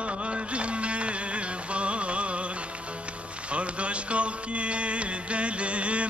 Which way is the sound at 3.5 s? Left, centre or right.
Right.